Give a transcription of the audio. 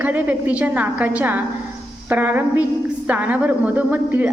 एखाद्या व्यक्तीच्या नाकाच्या प्रारंभिक स्थानावर मधोमध तीळ.